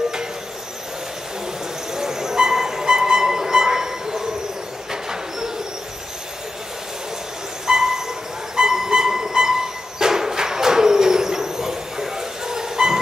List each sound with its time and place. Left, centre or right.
2.0 s music: centre
7.6 s a sound: centre
8.5 s music: centre